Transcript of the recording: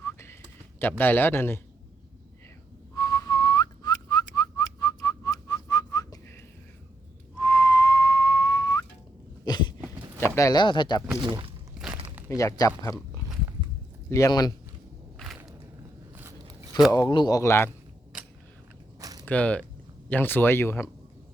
จับได้แล้วนั่นนี่ จับได้แล้วถ้าจับจริง ไม่อยากจับครับ เลี้ยงมัน เพื่อออกลูกออกหลาน ก็ยังสวยอยู่ครับ